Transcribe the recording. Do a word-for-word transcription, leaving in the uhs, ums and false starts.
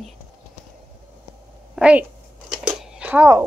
Right. How?